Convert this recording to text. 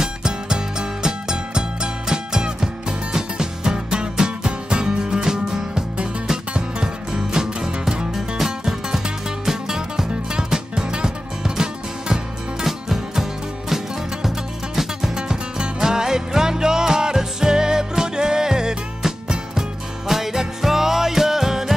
Paid gwrando ar y sibrwd hyn, paid â troi yn.